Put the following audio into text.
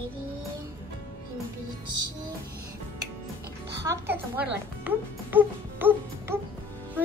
And beachy. It popped at the water like boop, boop, boop, boop.